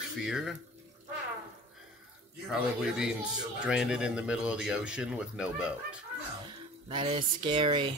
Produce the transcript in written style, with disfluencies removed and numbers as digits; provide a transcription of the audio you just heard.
Fear? Probably being stranded in the middle of the ocean with no boat. That is scary.